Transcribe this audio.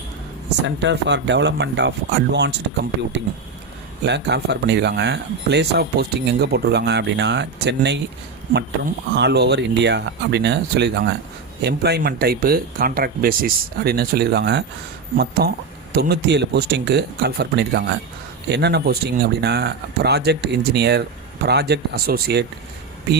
Centre for Development of Advanced Computing call for பண்ணியிருக்காங்க. Place of posting எங்கே போட்டிருக்காங்க அப்படின்னா, சென்னை மற்றும் ஆல் ஓவர் இந்தியா அப்படின்னு சொல்லியிருக்காங்க. Employment type contract basis அப்படின்னு சொல்லியிருக்காங்க. மொத்தம் 97 போஸ்டிங்க்கு கால்ஃபர் பண்ணியிருக்காங்க. என்னென்ன போஸ்டிங் அப்படின்னா, project engineer, project associate,